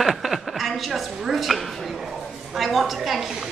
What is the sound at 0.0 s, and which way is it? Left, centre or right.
A woman's voice, centre.